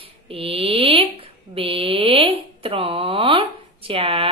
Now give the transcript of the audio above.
1, 2, 3, 4.